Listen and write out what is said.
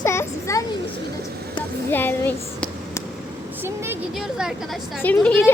Güzel miymiş video çekmek? Güzelmiş. Şimdi gidiyoruz arkadaşlar. Şimdi.